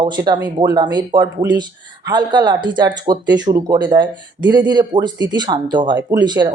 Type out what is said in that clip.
সেটা আমি বললাম। এরপর পুলিশ হালকা লাঠিচার্জ করতে শুরু করে দেয়। ধীরে ধীরে পরিস্থিতি শান্ত হয়। পুলিশের।